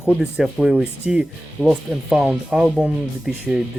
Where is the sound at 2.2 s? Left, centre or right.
Right.